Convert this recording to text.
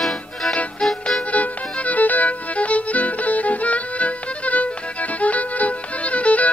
(no speech)